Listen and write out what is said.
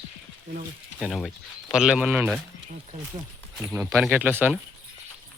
80. పళ్ళు ఏమన్నా ఉండా? పనికి ఎట్లా వస్తాను?